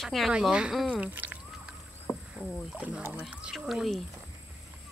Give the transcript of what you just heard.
ឆ្ងាញ់ហ្មងអូយតំណងណាឈ្ងុយ។